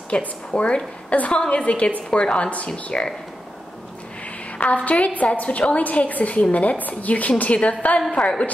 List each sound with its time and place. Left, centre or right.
0.1 s a woman's voice: left
2.1 s a woman's voice: left
4.5 s a woman's voice: left
5.9 s a woman's voice: left
6.5 s a woman's voice: left
6.8 s a woman's voice: left
8.1 s a woman's voice: left